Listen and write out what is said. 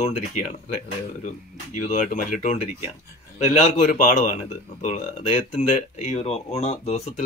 കൊണ്ടിരിക്കുകയാണ് അല്ലേ? അദ്ദേഹം ഒരു ജീവിതമായിട്ട് മല്ലിട്ടുകൊണ്ടിരിക്കുകയാണ്. അപ്പോൾ എല്ലാവർക്കും ഒരു പാഠമാണിത്. അപ്പോൾ അദ്ദേഹത്തിന്റെ ഈ ഒരു ഓണ ദിവസത്തിൽ.